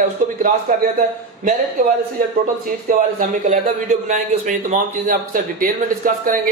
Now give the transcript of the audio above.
उसको भी क्रॉस कर दिया था। मेरिट के हवाले से या टोटल सीट्स के हवाले से हम एक अलहदा वीडियो बनाएंगे, उसमें ये तमाम चीज़ें आपके साथ डिटेल में डिस्कस करेंगे।